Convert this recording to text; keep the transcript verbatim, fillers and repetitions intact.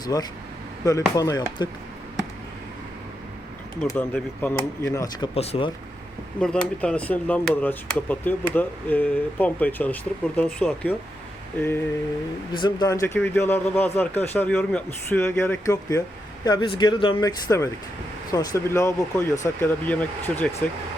Var. Böyle bir pano yaptık. Buradan da bir panonun yine aç kapası var. Buradan bir tanesini lambaları açıp kapatıyor. Bu da e, pompayı çalıştırıp buradan su akıyor. E, bizim daha önceki videolarda bazı arkadaşlar yorum yapmış, suya gerek yok diye. Ya biz geri dönmek istemedik. Sonuçta bir lavabo koyuyorsak ya da bir yemek pişireceksek.